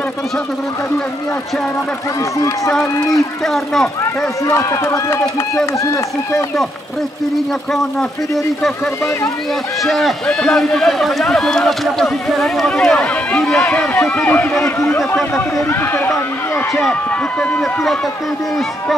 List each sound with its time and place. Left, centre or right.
3.4 s speech: centre
4.0 s speech: left
9.8 s a man's voice: centre
14.6 s speech: left
15.0 s speech: centre
15.7 s speech: left
17.4 s speech: centre